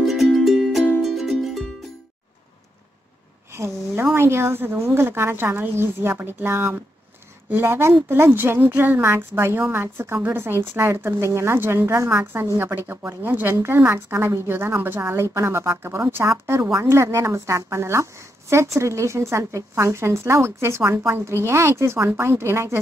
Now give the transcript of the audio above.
Hello my dears, இது உங்களுக்கான channel, ஈஸியாக படிக்கலாம். 11th general maths, bio maths, computer சயின்ஸ்லாம் எடுத்திருந்தீங்கன்னா general maths தான் நீங்கள் படிக்க போகிறீங்க. ஜென்ரல் மேக்ஸ்க்கான வீடியோ தான் நம்ம சேனலில் இப்போ நம்ம பார்க்க போகிறோம். சாப்டர் 1லேருந்தே நம்ம ஸ்டார்ட் பண்ணலாம். Sets, relations and ஃபங்க்ஷன்ஸில் exercise 1.3. ஏன் எக்ஸசைஸ் 1.3னா எக்ஸசைஸ்